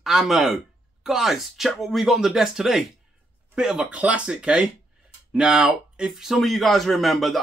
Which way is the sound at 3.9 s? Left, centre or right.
Right.